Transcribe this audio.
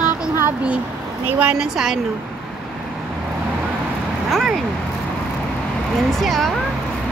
Aking hubby. Naiwanan sa ano. Yarn. Yan siya, oh.